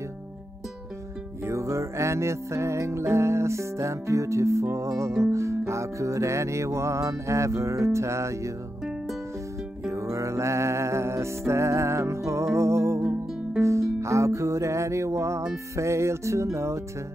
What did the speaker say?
You were anything less than beautiful. How could anyone ever tell you you were less than whole? How could anyone fail to notice?